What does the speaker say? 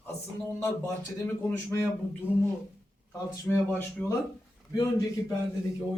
Aslında onlar bahçede mi konuşmaya, bu durumu tartışmaya başlıyorlar? Bir önceki perdedeki o